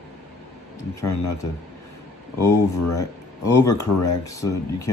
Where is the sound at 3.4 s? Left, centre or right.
Centre.